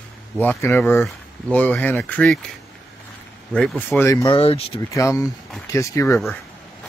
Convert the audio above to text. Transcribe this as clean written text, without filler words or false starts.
Walking over Loyalhanna Creek right before they merge to become the Kiski River.